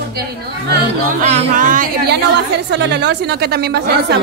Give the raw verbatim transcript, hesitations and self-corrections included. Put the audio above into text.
Ajá, ya no va a ser solo el olor, sino que también va a ser el sabor.